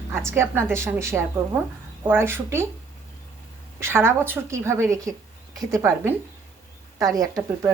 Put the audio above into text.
আজকে আপনাদের সঙ্গে শেয়ার করব কড়াইশুঁটি সারা বছর কিভাবে রেখে খেতে পারবেন তারই একটা।